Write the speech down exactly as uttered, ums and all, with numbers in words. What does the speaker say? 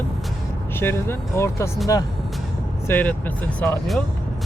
Şeridin ortasında seyretmesini sağlıyor.